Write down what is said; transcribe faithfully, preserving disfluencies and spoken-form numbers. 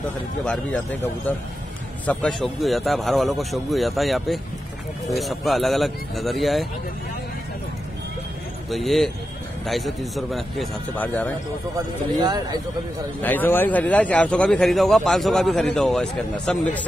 तो खरीद के बाहर भी जाते हैं कबूतर, सबका शौक भी हो जाता है, बाहर वालों का शौक भी हो जाता है यहाँ पे। तो ये सबका अलग अलग नजरिया है। तो ये ढाई सौ तीन सौ रुपये के हिसाब से बाहर जा रहे हैं। दो सौ का भी ढाई सौ का भी खरीदा, ढाई सौ का भी खरीदा है, चार सौ का भी खरीदा होगा, पाँच सौ का भी खरीदा होगा, इसके अंदर सब मिक्स।